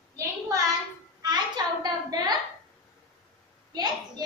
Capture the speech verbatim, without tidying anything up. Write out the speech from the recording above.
Young ones hatch out of the yes.